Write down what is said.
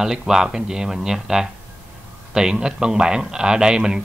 Click vào các anh chị em mình nha. Đây, tiện ích văn bản, ở đây mình.